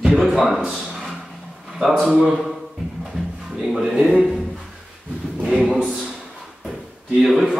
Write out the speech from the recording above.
Die Rückwand. Dazu legen wir den hin, legen uns die Rückwand.